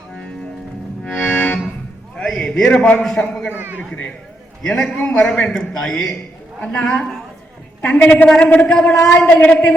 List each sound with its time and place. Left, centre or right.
1.0 s accordion: left
2.1 s a sound: centre
3.0 s a man's voice: centre
3.5 s speech: right
4.9 s a man's voice: centre